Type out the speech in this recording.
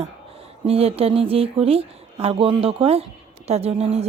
নিজেরটা নিজেই করি, আর গন্ধ কয় তার জন্য নিজে।